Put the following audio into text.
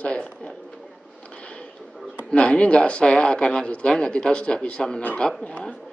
Saya. Ya. Nah, ini nggak saya akan lanjutkan ya, kita sudah bisa menangkap ya.